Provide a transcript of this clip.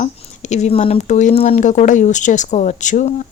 ఇవి మనం 2 in 1గా కూడా యూస్ చేసుకోవచ్చు.